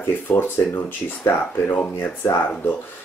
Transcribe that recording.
Che forse non ci sta, però mi azzardo.